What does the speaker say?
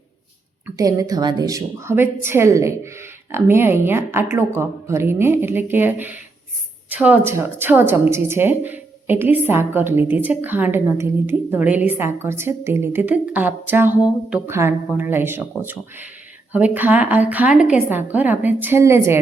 તેને થવા દઈશું. હવે છેલ્લે મેં અહીંયા આટલો કપ ભરીને, એટલે કે 6 ચમચી છે એટલી સાકર લીધી છે. ખાંડ નથી લીધી, દળેલી સાકર છે તે લીધી. તે આપ ચાહો તો ખાંડ પણ લઈ શકો છો. હવે ખાંડ કે સાકર આપણે છેલ્લે જ.